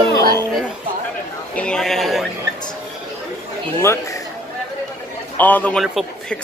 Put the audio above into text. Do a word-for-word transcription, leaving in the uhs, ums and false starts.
And look, all the wonderful pictures.